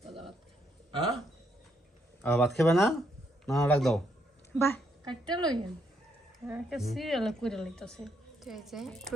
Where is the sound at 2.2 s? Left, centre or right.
Centre.